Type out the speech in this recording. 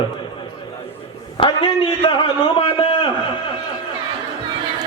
अंजनीचा Hanuman.